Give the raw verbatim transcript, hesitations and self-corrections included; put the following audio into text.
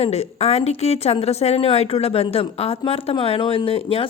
ആന്റിക്ക് ചന്ദ്രസേനനുമായിട്ടുള്ള ബന്ധം ആത്മാർത്ഥമാണോ എന്ന് ഞാൻ.